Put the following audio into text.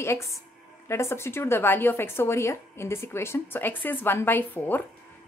X, let us substitute the value of x over here in this equation. So x is 1 by 4.